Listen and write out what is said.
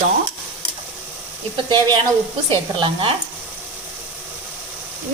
இப்போ தேவையான உப்பு சேர்த்துடலாங்க.